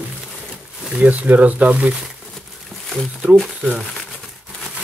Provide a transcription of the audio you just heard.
Если раздобыть инструкцию.